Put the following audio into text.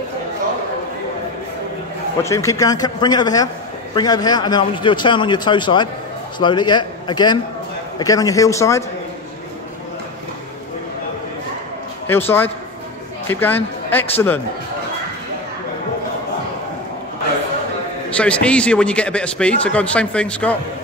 Watch him, keep going, bring it over here. Bring it over here, and then I want you to do a turn on your toe side. Slowly, yeah, again. Again on your heel side. Heel side. Keep going. Excellent. So it's easier when you get a bit of speed. So go on, same thing, Scott.